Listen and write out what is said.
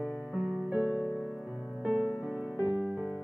(no speech)